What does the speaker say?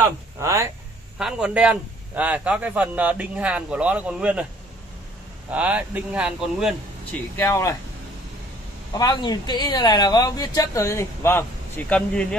Đấy, hãng còn đen. Đấy, các cái phần đinh hàn của nó là còn nguyên này. Đấy, đinh hàn còn nguyên, chỉ keo này. Các bác nhìn kỹ như này là có biết chất rồi gì. Vâng, chỉ cần nhìn như